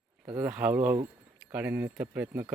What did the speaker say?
तसंच हळूहळू काढण्याचा प्रयत्न.